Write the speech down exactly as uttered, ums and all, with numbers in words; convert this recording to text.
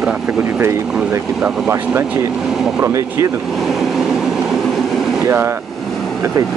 Tráfego de veículos aqui estava bastante comprometido e a prefeitura